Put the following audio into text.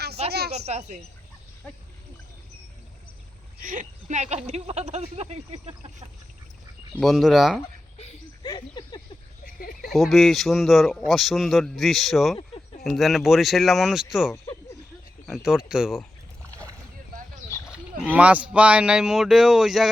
বাসর করতে আছে না কদিন। বন্ধুরা, খুবই সুন্দর অসুন্দর দৃশ্য, কিন্তু এখানে বরিশাল্লা মানুষ তো তোর হইব। মাছ পায় নাই মোটেও ওই জায়গায়।